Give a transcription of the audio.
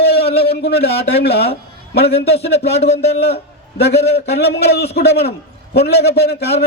అలా కొనుక్కున్నాడు. ఆ టైంలో మనకు ఎంత వస్తున్నాయి ప్లాట్ కొంత దగ్గర కళ్ళ ముంగల చూసుకుంటాం మనం కొనలేకపోయిన కారణం.